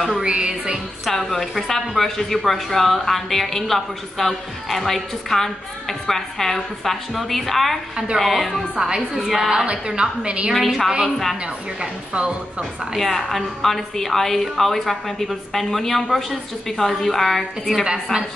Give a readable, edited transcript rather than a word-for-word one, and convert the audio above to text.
Crazy. So good. For 7 brushes, your brush roll, and they are Inglot brushes, so I just can't express how professional these are. And they're all full size as well. Like they're not mini or anything. Travel set. No, you're getting full size. Yeah, and honestly, I always recommend people to spend money on brushes just because you are, it's an investment.